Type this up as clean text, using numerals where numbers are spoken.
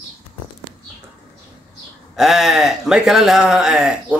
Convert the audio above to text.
May kale lahaa.